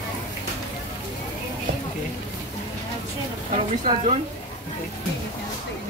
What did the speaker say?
Okay. Hello, Mr. John. Okay.